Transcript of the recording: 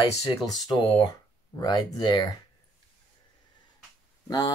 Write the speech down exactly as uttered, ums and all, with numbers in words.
Bicycle store right there. Now.